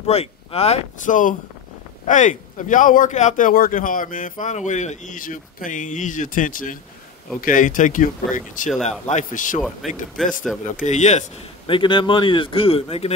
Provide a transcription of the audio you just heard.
Break. All right. So, hey, if y'all working out there working hard, man, find a way to ease your pain, ease your tension. Okay, take your break and chill out. Life is short. Make the best of it. Okay. Yes, making that money is good. Making